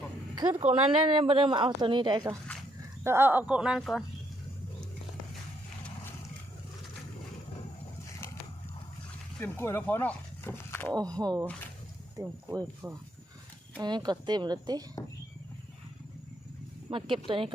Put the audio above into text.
ขึ้นกกนั้นได้ บ่ได้มาเอาตัวนี้ได้ก่อน เออ เอากกนั้นก่อน เต็มกล้วยแล้วพอเนาะ โอ้โห เต็มกล้วยพอ อันนี้ก็เต็มแล้วติ มาเก็บตัวนี้